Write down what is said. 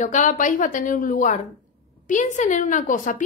Cada país va a tener un lugar. Piensen en una cosa.